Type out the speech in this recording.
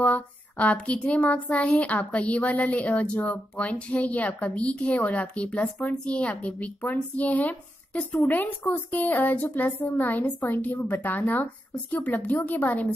आपके इतने मार्क्स आए हैं, आपका ये वाला जो पॉइंट है ये आपका वीक है और आपके प्लस पॉइंट्स ये हैं, आपके वीक पॉइंट्स ये हैं। तो स्टूडेंट्स को उसके जो plus minus point है वो बताना, उसकी उपलब्धियों के बारे में।